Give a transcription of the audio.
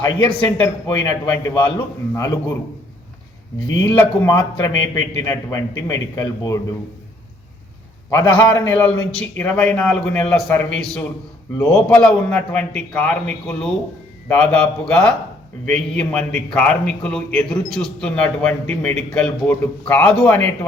Higher సెంటర్కి పోయినటువంటి వాళ్ళు నలుగురు, వీళ్లకు మాత్రమే పెట్టినటువంటి మెడికల్ బోర్డు. 16 నెలల నుంచి 24 నెలల సర్వీసు లోపల ఉన్నటువంటి కార్మికులు దాదాపుగా 1000 మంది కార్మికులు ఎదురు చూస్తున్నటువంటి మెడికల్ బోర్డు కాదు అనేటువంటి.